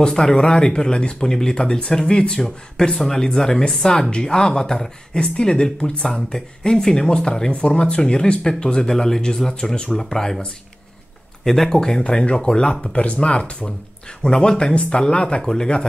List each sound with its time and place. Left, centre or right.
0.0 s speech: centre
11.4 s speech: centre
12.9 s speech: left
15.4 s speech: centre